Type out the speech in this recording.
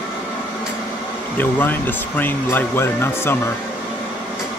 They'll run in the spring, light weather, not summer.